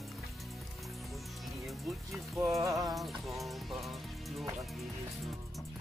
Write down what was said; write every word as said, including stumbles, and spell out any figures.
Ugiye gukizwa agomba kubyubahiriza.